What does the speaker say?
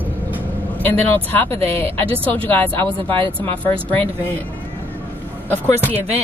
And then on top of that, I just told you guys I was invited to my first brand event. Of course, the event